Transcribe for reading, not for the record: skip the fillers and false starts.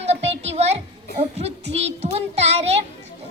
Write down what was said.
रंगपेटीवर पृथ्वीतून तारे.